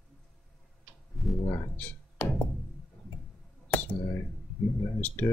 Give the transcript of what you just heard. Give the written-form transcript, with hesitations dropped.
Right. So what that is.